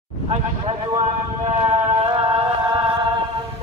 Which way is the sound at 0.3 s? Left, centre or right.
Right.